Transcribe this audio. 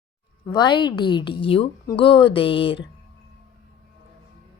Why did you go there?